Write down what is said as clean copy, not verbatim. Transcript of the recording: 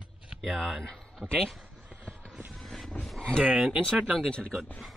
Yan. Okay? Then, insert lang din sa likod.